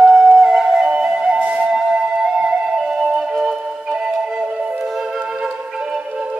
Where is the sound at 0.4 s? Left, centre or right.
Centre.